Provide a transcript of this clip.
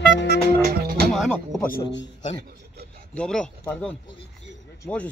Ajmo, ajmo, opa, sorry, ajmo. Dobro, pardon. Može.